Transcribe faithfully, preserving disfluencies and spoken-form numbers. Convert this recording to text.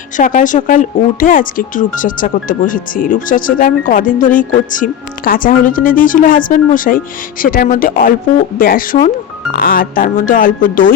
সকাল সকাল উঠে আজকে একটু রূপচর্চা করতে বসেছি। রূপচর্চাটা আমি কদিন ধরেই করছি। কাঁচা হলুদ এনে দিয়েছিল হাজব্যান্ড মশাই, সেটার মধ্যে অল্প বেসন আর তার মধ্যে অল্প দই।